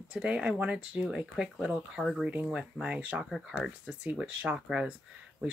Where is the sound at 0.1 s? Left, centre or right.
Centre.